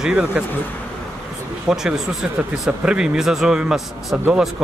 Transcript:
Živjeli, kad smo počeli susretati sa prvim izazovima, sa dolaskom.